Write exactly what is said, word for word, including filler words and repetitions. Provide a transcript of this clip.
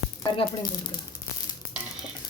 கருவேப்பிலையும் போட்டுக்கலாம்.